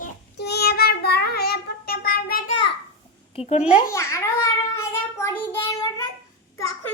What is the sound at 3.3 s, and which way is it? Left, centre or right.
Speech, left.